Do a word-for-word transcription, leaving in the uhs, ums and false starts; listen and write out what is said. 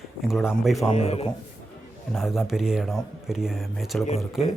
எங்களோட அம்பை ஃபார்மில் இருக்கும். ஏன்னா அதுதான் பெரிய இடம், பெரிய மேய்ச்சலுக்கும் இருக்குது.